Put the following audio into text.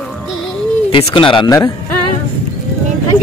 తీసుకున్నారు అందరు?